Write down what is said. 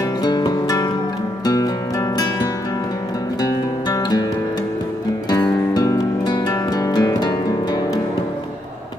(no speech)